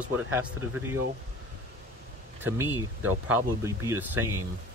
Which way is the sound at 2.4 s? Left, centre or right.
Centre.